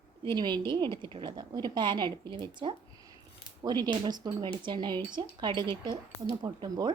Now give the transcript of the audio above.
ഇതിനു വേണ്ടി എടുത്തിട്ടുള്ളത്. ഒരു പാൻ അടുപ്പിൽ വെച്ച് 1 ടേബിൾ സ്പൂൺ വെളിച്ചെണ്ണ ഒഴിച്ച് കടുകിട്ട് ഒന്ന് പൊട്ടുമ്പോൾ